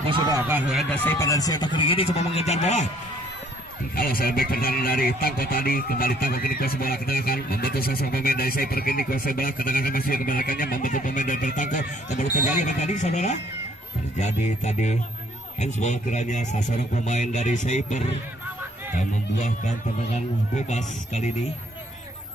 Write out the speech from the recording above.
Sudah ada Saiper dari Saiper kini coba mengejar bola. Kalau saya back pertahanan dari Tangko tadi, kembali Tangko kini kuasa bola ke tengahkan, membantu sosok pemain dari Saiper kini kuasa bola ke tengahkan masih kepada rekannya, membantu pemain dari Tangko. Kembali terjadi apa tadi saudara? Terjadi tadi handsball kiranya salah seorang pemain dari Saiper dan membuahkan tendangan bebas kali ini.